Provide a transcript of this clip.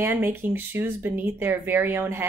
Making shoes beneath their very own head.